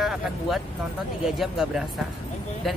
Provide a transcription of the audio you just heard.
Akan buat nonton 3 jam gak berasa. Dan